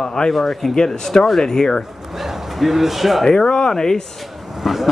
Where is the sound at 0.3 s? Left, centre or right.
Centre.